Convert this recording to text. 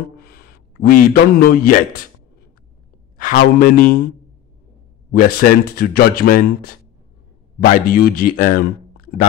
We don't know yet how many were sent to judgment by the UGM.